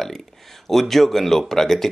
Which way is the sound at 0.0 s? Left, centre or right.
Centre.